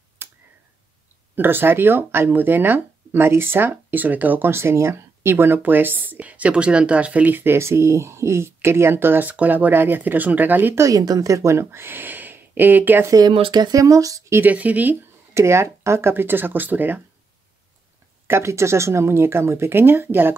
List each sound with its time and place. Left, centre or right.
0.2 s tick: right
1.3 s speech: right
10.8 s speech: right
13.2 s speech: right
13.7 s speech: right
14.4 s speech: right
15.3 s speech: right
18.2 s speech: right